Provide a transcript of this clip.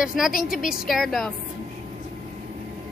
There's nothing to be scared of.